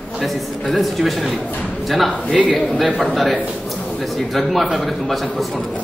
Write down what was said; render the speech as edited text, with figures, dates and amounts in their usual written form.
Plus ಈ present ಸಿಚುವೇಶನಲ್ಲಿ ಜನ ಹೇಗೆ ತೊಂದರೆ ಪಡ್ತಾರೆ, ಪ್ಲಸ್ ಈ ಡ್ರಗ್ ಮಾಫಿಯಾ ಬಗ್ಗೆ ತುಂಬ ಚೆನ್ನಾಗಿ ತೋರಿಸ್ಕೊಂಡ್ರು.